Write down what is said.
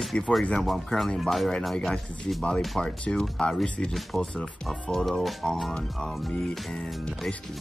For example, I'm currently in Bali right now. You guys can see Bali part 2. I recently just posted a photo on me and basically